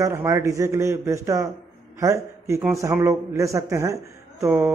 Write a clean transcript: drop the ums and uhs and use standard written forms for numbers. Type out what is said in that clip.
हमारे डीजे के लिए बेस्ट है कि कौन सा हम लोग ले सकते हैं। तो।